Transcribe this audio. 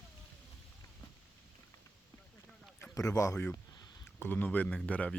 Перевагою колоновидних дерев.